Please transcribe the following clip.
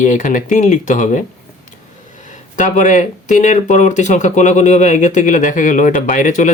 এখানে 3 লিখতে হবে। তারপরে 3-এর পরবর্তী সংখ্যা কোনাকুনিভাবে এগোতে গেলে দেখা গেল এটা বাইরে চলে।